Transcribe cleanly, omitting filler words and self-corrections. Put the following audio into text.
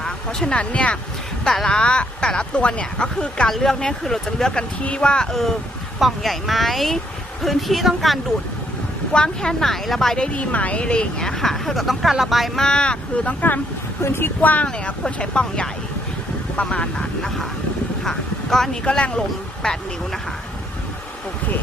เพราะฉะนั้นเนี่ยแต่ละตัวเนี่ยก็คือการเลือกเนี่ยคือเราจะเลือกกันที่ว่าเออปล่องใหญ่ไหม พื้นที่ต้องการดูด กว้างแค่ไหนระบายได้ดีไหมอะไรอย่างเงี้ยค่ะ ถ้าเกิดต้องการระบายมากคือต้องการพื้นที่กว้างเลยควรใช้ปล่องใหญ่ ประมาณนั้นนะคะค่ะ ก็อันนี้ก็แรงลม 8 นิ้วนะคะ โอเค